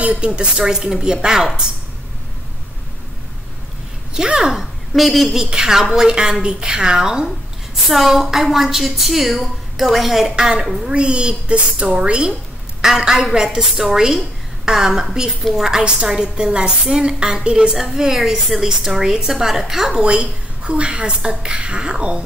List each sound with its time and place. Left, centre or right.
0.0 s a woman's voice: right
4.1 s a woman's voice: centre
5.4 s a woman's voice: centre
7.2 s a woman's voice: centre
10.9 s a woman's voice: right
20.1 s a woman's voice: centre